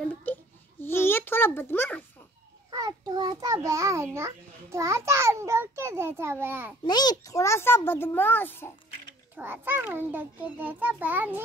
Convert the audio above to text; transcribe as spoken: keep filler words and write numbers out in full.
बेटी, ये ये थोड़ा बदमाश है। हाँ, थोड़ा सा बड़ा है ना, थोड़ा सा हम लोग के जैसा बड़ा है। नहीं, थोड़ा सा बदमाश है। थोड़ा सा हम लोग के जैसा बड़ा नहीं।